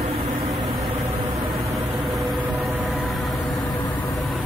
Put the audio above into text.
(no speech)